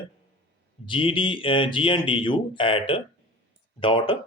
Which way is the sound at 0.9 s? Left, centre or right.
Left.